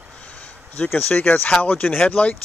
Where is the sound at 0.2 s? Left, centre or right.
Left.